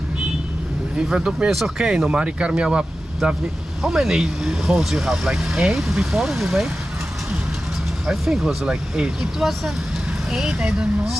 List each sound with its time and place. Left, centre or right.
0.9 s speech: centre
1.5 s speech: centre
1.8 s speech: centre
8.0 s speech: centre